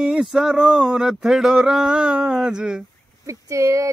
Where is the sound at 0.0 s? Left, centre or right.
Centre.